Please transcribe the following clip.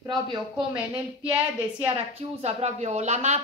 Proprio come nel piede sia racchiusa proprio la mappa.